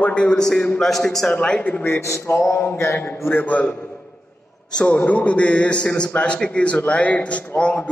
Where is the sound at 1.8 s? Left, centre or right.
Left.